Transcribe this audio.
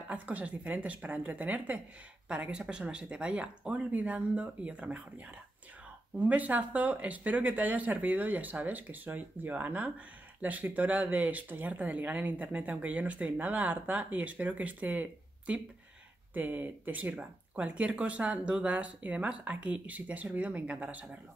Haz cosas diferentes para entretenerte, para que esa persona se te vaya olvidando y otra mejor llegará. Un besazo, espero que te haya servido. Ya sabes que soy Joana, la escritora de Estoy harta de ligar en internet, aunque yo no estoy nada harta, y espero que este tip te sirva. Cualquier cosa, dudas y demás, aquí, y si te ha servido me encantará saberlo.